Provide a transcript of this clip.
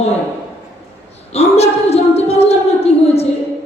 হয়। আমরা কেউ জানতে পারলাম না কি হয়েছে।